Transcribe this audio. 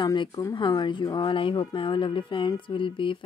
Assalamualaikum. How are you all? I hope my all lovely friends will be